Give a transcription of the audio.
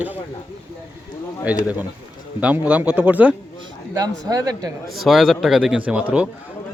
এই যে দেখুন, দাম কত পড়ছে? দাম 6000 টাকা। 6000 টাকা দিয়ে কিনছে মাত্র।